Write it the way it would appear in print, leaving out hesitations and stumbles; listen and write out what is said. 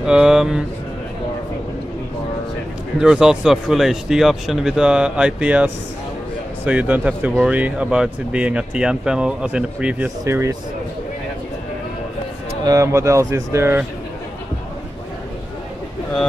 There's also a full HD option with IPS, so you don't have to worry about it being a TN panel as in the previous series. What else is there?